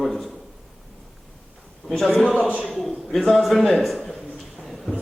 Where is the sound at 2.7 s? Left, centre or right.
Centre.